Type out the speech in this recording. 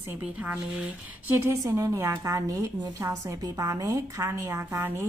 ဆင်ပေးထားမယ်။ရင်ထိပ်ဆင်တဲ့နေရာကနေမျဉ်းဖြောင့်ဆွဲပေးပါမယ်။ခါးနေရာကနေ